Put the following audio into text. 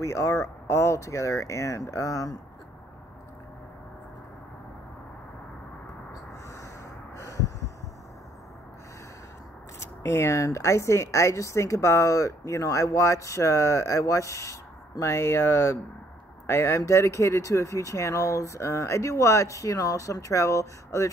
We are all together, and I just think about, you know, I watch my, I'm dedicated to a few channels. I do watch, you know, some travel, other